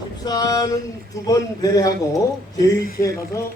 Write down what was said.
집사는 두 번 배례하고 제 위치에 가서.